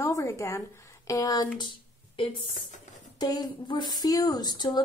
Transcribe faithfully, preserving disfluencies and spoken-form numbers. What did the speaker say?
Over again, and it's they refuse to look.